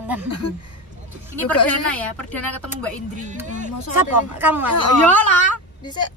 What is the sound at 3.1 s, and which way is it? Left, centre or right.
Speech, right.